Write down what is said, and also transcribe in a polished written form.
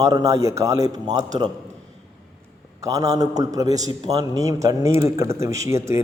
குமாரனாகிய காலேப் மாத்திரம் கானானுக்குள் பிரவேசிப்பான். நீ தண்ணீருக்கு அடுத்த விஷயத்திலே